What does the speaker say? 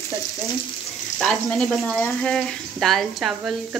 सकते हैं। तो आज मैंने बनाया है दाल चावल।